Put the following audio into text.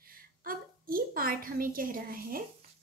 अब ई पार्ट हमें कह रहा है।